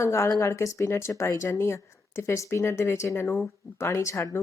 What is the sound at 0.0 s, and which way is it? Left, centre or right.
Speech, left.